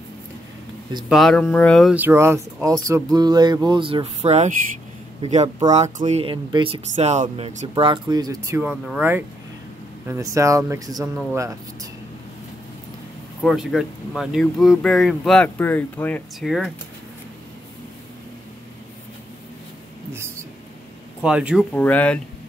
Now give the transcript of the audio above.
His bottom rows are also blue labels. They're fresh. We got broccoli and basic salad mix. The broccoli is a 2 on the right, and the salad mix is on the left. Of course, we got my new blueberry and blackberry plants here. This quadruple red.